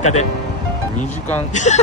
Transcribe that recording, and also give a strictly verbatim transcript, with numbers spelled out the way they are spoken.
で。にじかん。